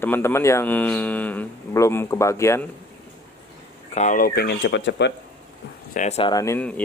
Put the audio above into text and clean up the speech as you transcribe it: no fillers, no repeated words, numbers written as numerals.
Teman-teman yang belum kebagian, kalau pengen cepat-cepat, saya saranin.